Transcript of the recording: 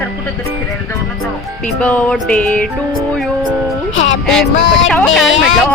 Happy birthday to you. Happy birthday. म्हटलं.